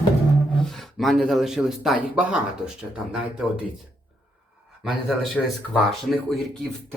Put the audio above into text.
У мене залишилось, та, їх багато ще там, знаєте, от дивіться. У мене залишилось квашених огірків.